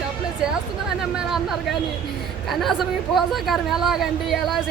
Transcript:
Apply చేస్తున్నామని అన్నారు. కానీ కనీసం ఈ పోషకారం ఎలాగండి, ఎలా?